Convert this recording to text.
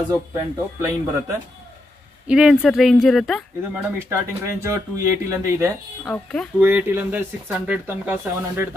Pant plain ಬರುತ್ತೆ. ಇದೇನು sir range ಇರುತ್ತೆ? ಇದು madam starting range 280 ಇದೆ. 280 600 ತನಕ, 700.